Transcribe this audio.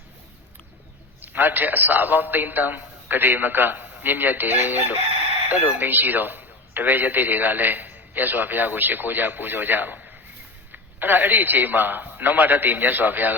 ငါထက်အစာပေါင်းသိန်းတန်းကရေမကမြင့်မြတ်တယ်လို့အဲ့လိုမိန့်ရှိတော့တပည့်ရသေ့တွေကလည်းမြတ်စွာဘုရားကိုရှ िख ိုးကြပူဇော်ကြပါ။အဲ့ဒါအဲ့ဒီအချိန်မှာနောမတတိမြတ်စွာဘုရား။